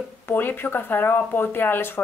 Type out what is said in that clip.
Πολύ πιο καθαρό από ό,τι άλλες φορές.